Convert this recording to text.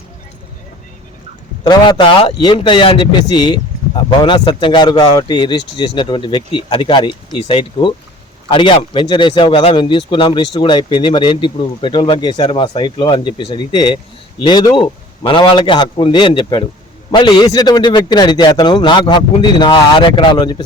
తర్వాత ఏమిటయ్యా అని చెప్పేసి భవనాథ్ సత్యం గారు కాబట్టి రిజిస్టర్ చేసినటువంటి వ్యక్తి అధికారి ఈ సైట్కు అడిగాం, వెంచర్ వేసావు కదా, మేము తీసుకున్నాం, రిజిస్టర్ కూడా అయిపోయింది, మరి ఏంటి ఇప్పుడు పెట్రోల్ బంక్ వేశారు మా సైట్లో అని చెప్పేసి అడిగితే, లేదు మన వాళ్ళకే హక్కు ఉంది అని చెప్పాడు. మళ్ళీ వేసినటువంటి వ్యక్తిని అడిగితే అతను నాకు హక్కు ఉంది, ఇది నా 6 ఎకరాలు అని చెప్పేసి.